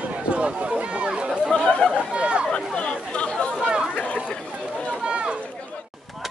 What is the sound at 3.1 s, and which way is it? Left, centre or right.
Chatter, left.